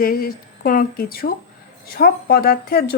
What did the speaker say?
যে কোনো কিছু, সব পদার্থের।